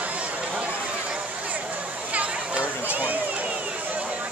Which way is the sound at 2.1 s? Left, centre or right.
Right.